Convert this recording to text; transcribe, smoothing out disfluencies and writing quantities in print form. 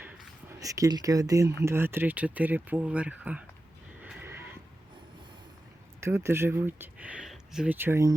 Скільки? Один, два, три, чотири поверха. Тут живуть звичайні.